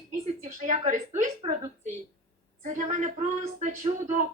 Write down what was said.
Місяців, що я користуюсь продукцією, це для мене просто чудо.